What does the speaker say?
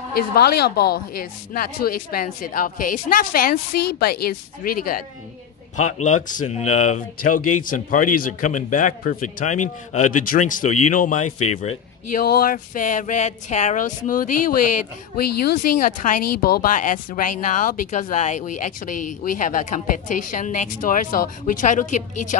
It's valuable. It's not too expensive. Okay, it's not fancy, but it's really good. Potlucks and tailgates and parties are coming back. Perfect timing. The drinks, though, you know my favorite. Your favorite taro smoothie with we're using a tiny boba as right now because we have a competition next door, so we try to keep each